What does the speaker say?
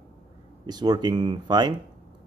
It's working fine.